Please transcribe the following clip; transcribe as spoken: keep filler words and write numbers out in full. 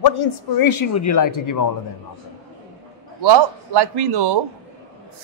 What inspiration would you like to give all of them out there? Well, like we know,